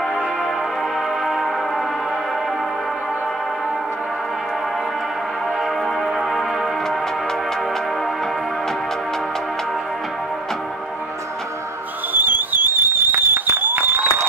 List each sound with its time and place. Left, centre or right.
1.2 s music: centre
6.1 s music: centre
12.1 s a sound: right